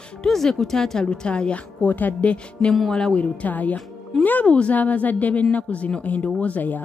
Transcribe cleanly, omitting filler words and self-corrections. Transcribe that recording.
Tuzze ku taata Lutaaya kw'otadde ne muwala we Lutaaya. Neebuuza abazadde b'ennaku zino endowooza yaabwe.